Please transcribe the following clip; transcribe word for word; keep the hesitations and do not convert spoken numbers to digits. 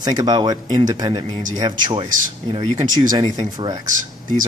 Think about what independent means. You have choice. You know, you can choose anything for x. These